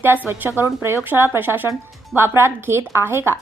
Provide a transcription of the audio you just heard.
स्वच्छ करून प्रयोगशाळा प्रशासन वापरात घेत आहे का?